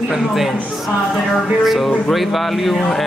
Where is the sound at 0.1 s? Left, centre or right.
Centre.